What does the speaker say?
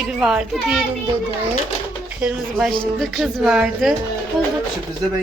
Vardı. Diğerinde de kırmızı başlıklı kız vardı. Bulduk. Sürprizde ben.